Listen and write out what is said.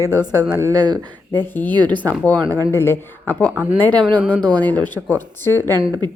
ദിവസം അത് നല്ല ഈ ഒരു സംഭവമാണ് കണ്ടില്ലേ. അപ്പോൾ അന്നേരം അവനൊന്നും തോന്നിയില്ല. പക്ഷെ കുറച്ച്.